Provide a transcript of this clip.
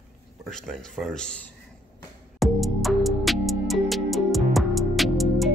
First things first.